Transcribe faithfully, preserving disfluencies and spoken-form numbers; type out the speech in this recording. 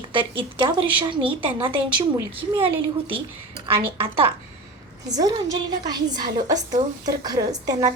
तर इतक्या वर्षांनी त्यांना त्यांची मुलगी मिळालेली होती आणि आता जर अंजलीला काही झालं असतं तर खरंच त्यांना.